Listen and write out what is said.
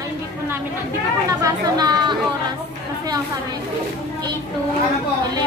Hindi ko po nabasa na oras kasi ang sabi 8 to 11.